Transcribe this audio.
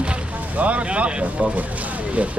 来，包括。